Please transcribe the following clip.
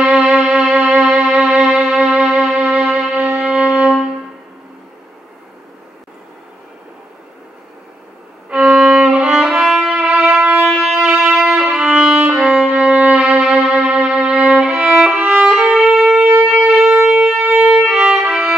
(no speech)